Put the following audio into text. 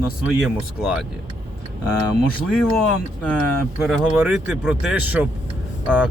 На своєму складі. Можливо, переговорити про те, щоб